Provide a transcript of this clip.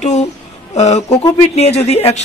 একটু কোকোপিট নিয়ে যদি